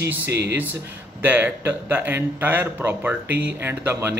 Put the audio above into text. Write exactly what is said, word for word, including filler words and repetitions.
She says that the entire property and the money.